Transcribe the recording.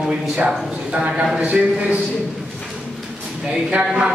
Movilizarnos. Están acá presentes Itaí Hagman,